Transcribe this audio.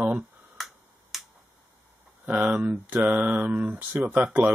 On, and see what that glow